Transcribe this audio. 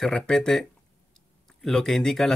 Se respete lo que indica la